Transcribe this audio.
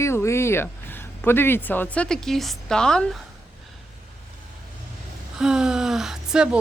Подивіться, оце такий стан. Це було.